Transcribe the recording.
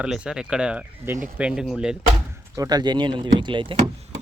లేదు సార్, ఎక్కడ denting painting లేదు, టోటల్ జెన్యున్ ఉంది వెహికల్ అయితే.